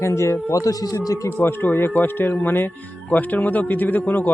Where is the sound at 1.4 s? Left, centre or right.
Left.